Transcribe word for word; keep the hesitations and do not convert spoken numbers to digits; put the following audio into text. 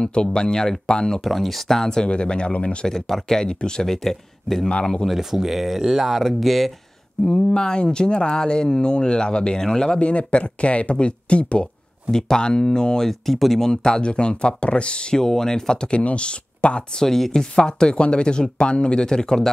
Bagnare il panno per ogni stanza, quindi potete bagnarlo meno se avete il parquet, di più se avete del marmo con delle fughe larghe, ma in generale non lava bene. Non lava bene perché è proprio il tipo di panno, il tipo di montaggio che non fa pressione, il fatto che non spazzoli, il fatto che quando avete sul panno vi dovete ricordare.